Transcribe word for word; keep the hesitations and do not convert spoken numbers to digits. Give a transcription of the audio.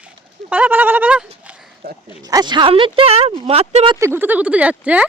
পালা পালা পালা পালা। আর সামনেরটা মারতে মারতে গুতোতে গুতোতে যাচ্ছে, হ্যাঁ?